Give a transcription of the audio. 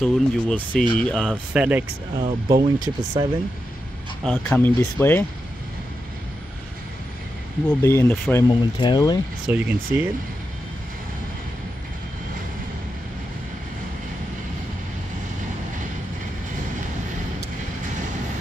Soon you will see FedEx Boeing 777 coming this way. Will be in the frame momentarily so you can see it.